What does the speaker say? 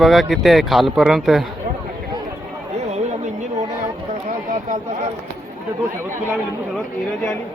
बघा किती आहे खालपर्यंत.